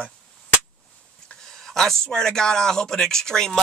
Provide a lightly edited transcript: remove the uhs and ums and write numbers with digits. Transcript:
I swear to God, I hope an extreme